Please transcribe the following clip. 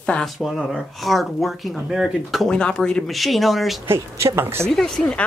Fast one on our hard-working American coin-operated machine owners. Hey, chipmunks. Have you guys seen